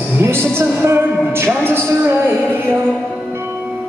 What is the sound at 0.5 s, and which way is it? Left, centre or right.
Music, right.